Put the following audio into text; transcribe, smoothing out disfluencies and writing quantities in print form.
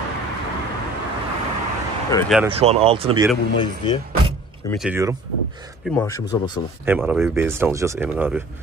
Evet, yani şu an altını bir yere vurmayız diye ümit ediyorum. Bir marşımıza basalım. Hem arabaya bir benzin alacağız Emre abi.